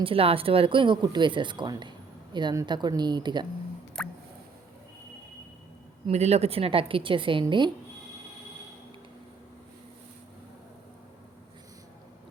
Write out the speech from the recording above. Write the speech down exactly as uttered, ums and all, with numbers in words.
నుంచి లాస్ట్ వరకు ఇంకో కుట్టు వేసేసుకోండి. ఇదంతా కూడా నీట్గా మిడిల్ ఒక చిన్న టక్ ఇచ్చేసేయండి.